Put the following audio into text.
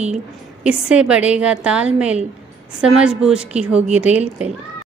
इससे बढ़ेगा तालमेल, समझ बूझ की होगी रेल पेल।